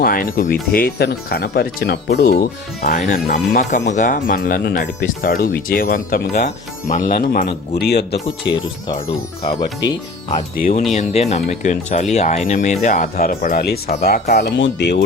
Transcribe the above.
ఆయనకు విధేయతను కనపరిచినప్పుడు ఆయన నమ్మకముగా మనలను నడిపిస్తాడు, విజయవంతంగా మనలను మన గురి యొద్దకు చేరుస్తాడు. కాబట్టి ఆ దేవుని యందే నమ్మిక ఉంచాలి, ఆయన మీదే ఆధారపడాలి. సదాకాలము దేవుడు.